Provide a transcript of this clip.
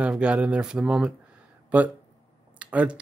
I've got in there for the moment. But I